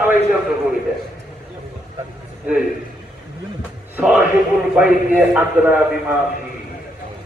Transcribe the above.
সাহিবুল বাইতি আদরা বিমা ফি।